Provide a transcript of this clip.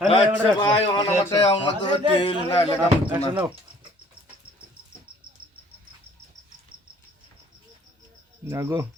আচ্ছা ভাই, ওখানে আমার টাকা আমার তো তেল না এলাকা না গো।